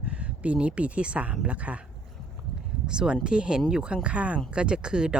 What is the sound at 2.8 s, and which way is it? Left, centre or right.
Speech, centre.